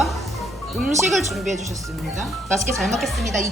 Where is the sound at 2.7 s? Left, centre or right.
Centre.